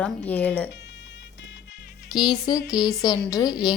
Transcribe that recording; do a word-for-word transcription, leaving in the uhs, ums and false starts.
ஏழு. கீசு கீசென்று.